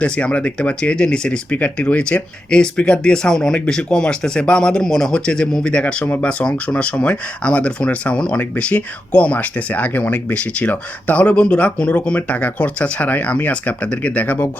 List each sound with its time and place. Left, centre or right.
0.0 s speech: centre